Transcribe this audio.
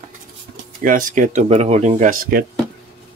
Gasket, overhauling gasket.